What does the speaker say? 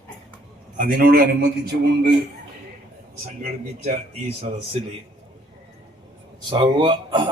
അതിനോടനുബന്ധിച്ചുകൊണ്ട് സംഘടിപ്പിച്ച ഈ സദസ്സിൽ സർവ